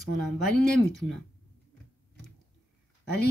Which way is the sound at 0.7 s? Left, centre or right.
Centre.